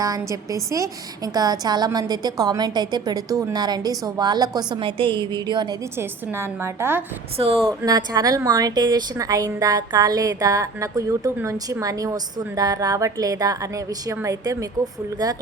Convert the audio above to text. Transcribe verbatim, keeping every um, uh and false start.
అని చెప్పేసి ఇంకా చాలామంది అయితే కామెంట్ అయితే పెడుతూ ఉన్నారండి. సో వాళ్ళ కోసం అయితే ఈ వీడియో అనేది చేస్తున్నా అనమాట. సో నా ఛానల్ మానిటైజేషన్ అయిందా కాలేదా, నాకు యూట్యూబ్ నుంచి మనీ వస్తుందా రావట్లేదా అనే విషయం అయితే మీకు ఫుల్గా.